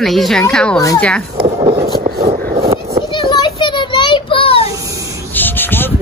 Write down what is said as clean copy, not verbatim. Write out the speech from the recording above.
了一圈看我们家。 See the lights of the neighbors.